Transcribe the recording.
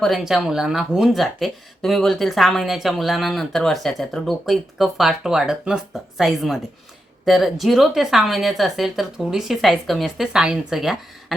पर्यंतच्या मुलांना होऊन जाते. तुम्ही बोलतील 6 महिन्याच्या मुलांना नंतर वर्षाच्या, तर डोकं इतकं फास्ट वाढत नसतं साईजमध्ये. तर 0 ते 6 महिन्याचं असेल तर थोडीशी साईज कमी असते, 6 इंच घ्या. आणि